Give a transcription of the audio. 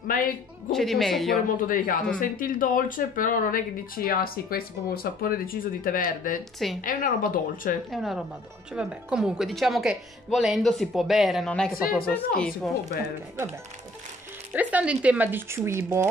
Ma è C'è di meglio. Un sapore molto delicato. Senti il dolce, però non è che dici, ah sì, questo è proprio un sapore deciso di tè verde. Sì. È una roba dolce. È una roba dolce, vabbè. Comunque, diciamo che volendo si può bere, non è che fa proprio schifo. No, si può bere. Ok, vabbè. Restando in tema di cibo,